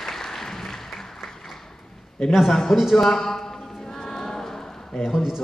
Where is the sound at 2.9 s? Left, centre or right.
Centre.